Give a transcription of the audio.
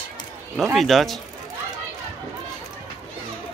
No widać.